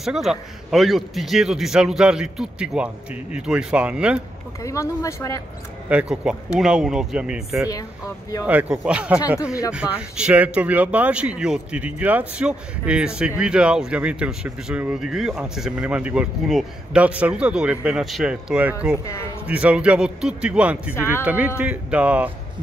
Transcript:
Questa cosa. Allora io ti chiedo di salutarli tutti quanti, i tuoi fan. Ok, vi mando un bacione. Ecco qua, uno a uno ovviamente. Sì, ovvio. Ecco qua. 100.000 baci. 100.000 baci, io ti ringrazio e seguitela, ovviamente non c'è bisogno che lo dico io, anzi se me ne mandi qualcuno dal salutatore ben accetto, ecco. Okay. Vi salutiamo tutti quanti. Ciao. Direttamente da